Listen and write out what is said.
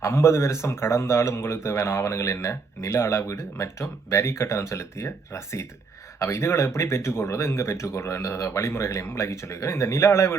50 வருஷம் கடந்தாலும் உங்களுக்கு தேவையான ஆவணங்கள் என்ன? நில அளவீடு மற்றும் வரி கட்டணம் செலுத்திய ரசீது. அப்போ இதுகளை எப்படி பெற்றுக்கொள்வது, எங்கே பெற்றுக்கொள்வது என்ற வழிமுறைகளையும் விளக்கி சொல்லியிருக்கிறேன். இந்த நில அளவீடு.